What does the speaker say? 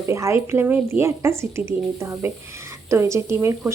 High ফ্লেমে দিয়ে একটা সিটি দিয়ে নিতে হবে। তো এই যে ডিমের খোসা।